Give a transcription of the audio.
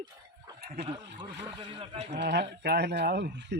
काय नाही.